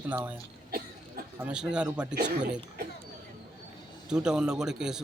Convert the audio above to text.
Commissioner గారు పట్టించుకోలేదు. 2 టౌన్లో కూడా కేసు.